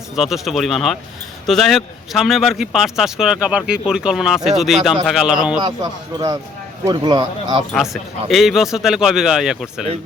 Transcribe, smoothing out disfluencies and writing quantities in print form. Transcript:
যথেষ্ট পরিমাণ হয়। তো যাই হোক, সামনে বার কি পাট চাষ করার আবার কি পরিকল্পনা আছে, যদি এই দাম থাকে আল্লাহর রহমত? পাট চাষ করার পরিকল্পনা আছে। আছে। এই বছর তাহলে কয় বিঘা ইয়া করছিলেন?